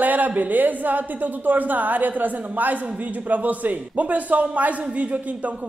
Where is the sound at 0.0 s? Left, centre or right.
Right.